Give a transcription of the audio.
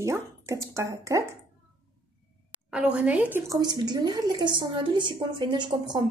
هي كتبقى هكاك. Alors هنايا كيبقاو يتبدلوا لي هاد les questions هادو اللي تيكونوا في عندنا je comprends.